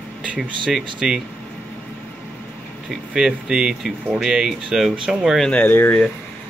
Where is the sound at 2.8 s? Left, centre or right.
Centre.